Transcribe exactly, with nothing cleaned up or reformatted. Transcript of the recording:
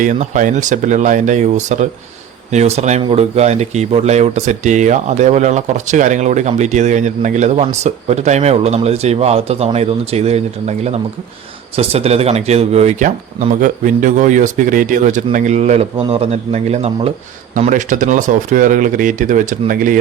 ചെയ്യുന്ന ഫൈനൽ സ്റ്റെപ്പിലുള്ള അതിന്റെ user user name കൊടുക്കുക, അതിന്റെ keyboard layout set ചെയ്യുക, അതേപോലെയുള്ള കുറച്ച് കാര്യങ്ങൾ കൂടി കംപ്ലീറ്റ് ചെയ്ത് കഴിഞ്ഞിട്ടുണ്ടെങ്കിൽ അത് വൺസ് ഒരു ടൈമേ ഉള്ളൂ. നമ്മളിത് ചെയ്യുമ്പോൾ ആദ്യത്തെ തവണ ഇതൊന്ന് ചെയ്ത് കഴിഞ്ഞിട്ടുണ്ടെങ്കിൽ നമുക്ക് സിസ്റ്റത്തിൽ അത് കണക്ട് ചെയ്ത് ഉപയോഗിക്കാം. നമുക്ക് വിൻഡുഗോ U S B create ചെയ്ത് വെച്ചിട്ടുണ്ടെങ്കിലുള്ള എളുപ്പമെന്ന് പറഞ്ഞിട്ടുണ്ടെങ്കിൽ, നമ്മൾ നമ്മുടെ ഇഷ്ടത്തിനുള്ള സോഫ്റ്റ്വെയറുകൾ ക്രിയേറ്റ് ചെയ്ത് വെച്ചിട്ടുണ്ടെങ്കിൽ.